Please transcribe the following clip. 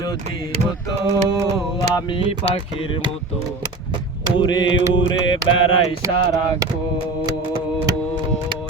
যদি হতো আমি পাখির মতো উড়ে উড়ে বেড়াই সারাক্ষণ।